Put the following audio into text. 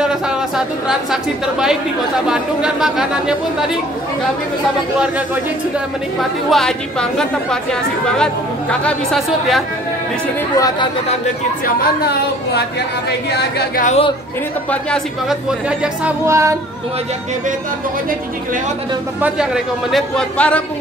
Adalah salah satu transaksi terbaik di Kota Bandung dan makanannya pun tadi kami bersama keluarga Gojek sudah menikmati. Wah, ajib banget, tempatnya asik banget. Kakak bisa shoot ya. Di sini buat tante-tante kids yang mana, buat yang APG agak gaul, ini tempatnya asik banget buat ngajak samuan, mau ngajak gebetan. Pokoknya Cici Gleot adalah tempat yang recommended buat para